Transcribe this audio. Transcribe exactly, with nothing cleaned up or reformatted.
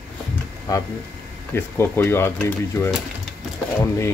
आप इसको कोई आदमी भी जो है ऑन नहीं।